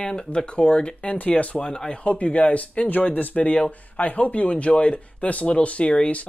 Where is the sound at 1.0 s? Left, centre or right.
Left.